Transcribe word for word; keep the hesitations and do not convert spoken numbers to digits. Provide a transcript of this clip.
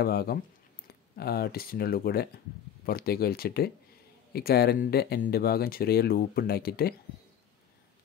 ഭാഗം ട്വിസ്റ്റിന്റെ ഉള്ളിൽ കൂടെ പുറത്തേക്ക് വലിച്ചിട്ട് ഈ കയറിന്റെ എൻഡ് ഭാഗം ചെറിയ ലൂപ്പ് ഉണ്ടാക്കിയിട്ട്.